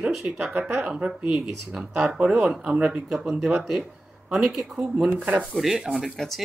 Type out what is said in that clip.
সেই টাকাটা আমরা পেয়ে গেছিলাম। তারপরেও আমরা বিজ্ঞাপন দেওয়াতে অনেকে খুব মন খারাপ করে আমাদের কাছে।